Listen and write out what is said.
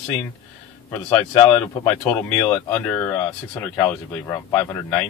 For the side salad, I'll put my total meal at under 600 calories, I believe, around 590.